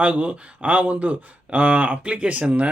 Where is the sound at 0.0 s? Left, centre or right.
Right.